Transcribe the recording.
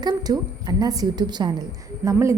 Welcome to Anna's YouTube channel. നമ്മൾ